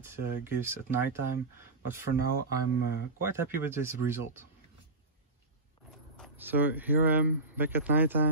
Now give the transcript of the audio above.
It gives at nighttime, but for now I'm quite happy with this result. So here I am back at nighttime.